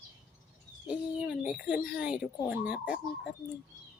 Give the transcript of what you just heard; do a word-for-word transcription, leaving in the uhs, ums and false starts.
นี่มันไม่ขึ้นให้ทุกคนนะ แป๊บนึงแป๊บนึง